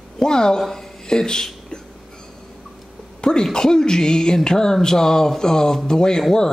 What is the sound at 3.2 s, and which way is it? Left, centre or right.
Speech, centre.